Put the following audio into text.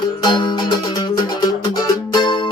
O'zlariga tezkor.